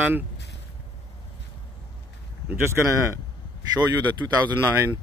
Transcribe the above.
I'm just gonna show you the 2009.